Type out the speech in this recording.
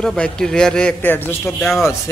বাইকটির রেয়ারে একটা অ্যাডজাস্টার দেওয়া আছে।